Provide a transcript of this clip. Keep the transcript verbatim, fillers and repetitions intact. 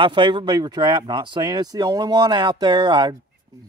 My favorite beaver trap, not saying it's the only one out there. I